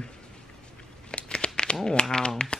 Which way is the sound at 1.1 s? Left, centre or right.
Left.